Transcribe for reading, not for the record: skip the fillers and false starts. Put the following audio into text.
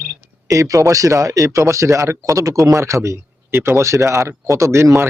এই প্রবাসীরা আর কতটুকু মার খাবে? এই প্রবাসীরা আর কতদিন মার?